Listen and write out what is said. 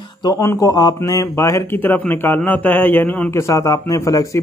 तो उनको आपने बाहर की तरफ निकालना होता है, यानी उनके साथ आपने फ्लेक्सी।